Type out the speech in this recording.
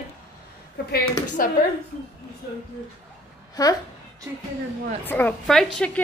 Preparing for supper. Huh? Chicken and what? Fried chicken.